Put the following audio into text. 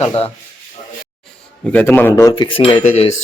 మీకైతే మనం door fixing అయితే చేస్తాం.